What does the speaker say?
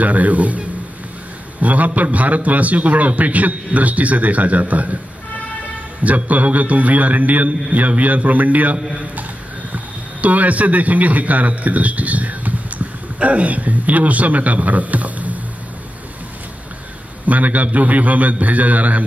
जा रहे हो, वहां पर भारतवासियों को बड़ा उपेक्षित दृष्टि से देखा जाता है। जब कहोगे तुम we are Indian या we are from India, तो ऐसे देखेंगे हिकारत की दृष्टि से। ये उस समय का भारत था। मैंने कहा जो भी हो हमें भेजा जा रहा है, हम।